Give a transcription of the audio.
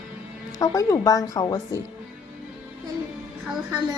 เขาก็อยู่บ้านเขาอะสิ มันเขาทำ